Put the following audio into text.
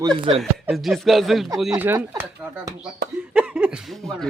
Discussion position.